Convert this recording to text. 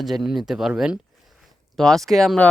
জেনে নিতে পারবেন। তো আজকে আমরা